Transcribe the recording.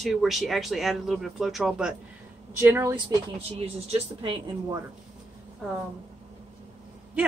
Two where she actually added a little bit of Floetrol, but generally speaking, she uses just the paint and water. Yeah,